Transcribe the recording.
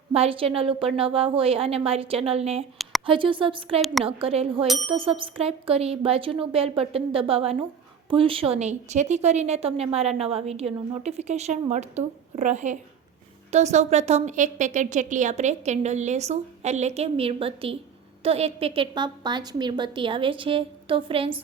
મારી ચેનલ ઉપર નવા હોય અને મારી ચેનલને હજુ સબસ્ક્રાઈબ ન કરેલ હોય તો સબસ્ક્રાઈબ કરી બાજુનું બેલ બટન દબાવવાનું ભૂલશો નહીં, જેથી કરીને તમને મારા નવા વિડીયોનું નોટિફિકેશન મળતું રહે. તો સૌપ્રથમ એક પેકેટ જેટલી આપણે કેન્ડલ લેશું, એટલે કે મીણબત્તી. તો એક પેકેટમાં 5 મીણબત્તી આવે છે. તો ફ્રેન્ડ્સ,